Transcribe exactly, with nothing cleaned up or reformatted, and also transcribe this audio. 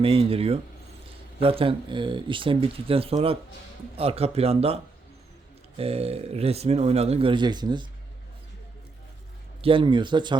İndiriyor. Zaten e, işlem bittikten sonra arka planda e, resmin oynadığını göreceksiniz. Gelmiyorsa.